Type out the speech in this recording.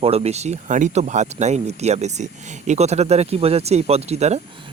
পড়বেশি, হাঁড়ি তো ভাত নাই নিতিয়া বেশি। এই কথাটার দ্বারা কি বোঝাচ্ছে এই পদটি দ্বারা?